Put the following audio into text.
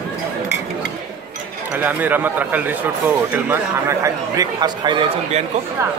अहिले हामी रमत राखाल रिसोर्टको होटलमा खाना खाइ ब्रेकफास्ट खाइरहेछौँ बिहानको।